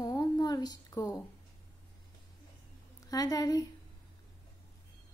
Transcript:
Home or we should go? Hi, Daddy.